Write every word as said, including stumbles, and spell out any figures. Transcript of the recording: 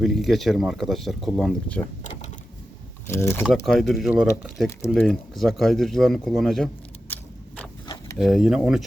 Bilgi geçerim arkadaşlar kullandıkça. Ee, kızak kaydırıcı olarak tek Pulley'in kızak kaydırıcılarını kullanacağım. Ee, yine on üç.